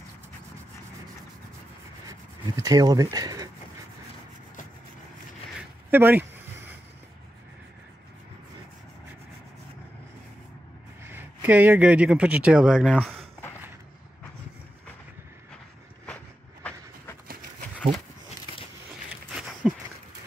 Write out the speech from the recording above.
Get the tail a bit. Hey, buddy. Okay, you're good. You can put your tail back now. Oh.